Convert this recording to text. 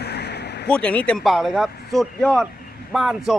พูดอย่างนี้เต็มปากเลยครับ สุดยอดบ้านทรง